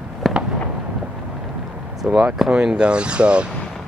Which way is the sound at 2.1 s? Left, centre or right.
Centre.